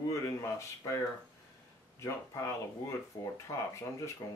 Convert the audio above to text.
Wood in my spare junk pile of wood for a top, so I'm just going